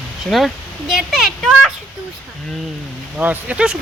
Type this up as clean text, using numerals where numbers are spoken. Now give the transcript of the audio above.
Sina? Deta eto sutu sa. Bas, eto.